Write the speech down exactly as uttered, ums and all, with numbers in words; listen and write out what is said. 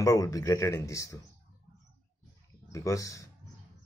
Number will be greater than these two because.